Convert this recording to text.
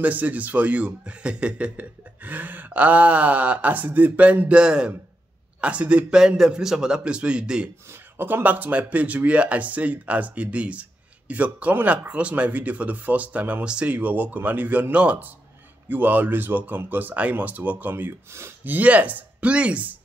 Message is for you. Ah, as e dey pain them, as e dey pain them, finish up for that place where you dey. Welcome back to my page where I say it as it is. If you're coming across my video for the first time, I must say you are welcome. And if you're not, you are always welcome, because I must welcome you. Yes, please.